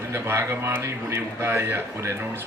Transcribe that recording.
ഭാഗമാണ് ഇവിടെ ഉണ്ടായ ഒരു അനൗൺസ്മെന്റ്.